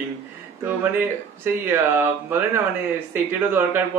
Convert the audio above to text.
তো মানে সেই বলে না, মানে সেটেরও দরকার।